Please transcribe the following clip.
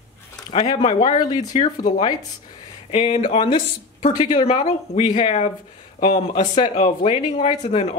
I have my wire leads here for the lights, and on this particular model we have a set of landing lights and then